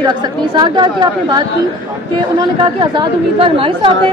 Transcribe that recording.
रख सकते हैं। इसहाक डार की आपने बात की कि उन्होंने कहा कि आज़ाद उम्मीदवार हमारे साथ हैं।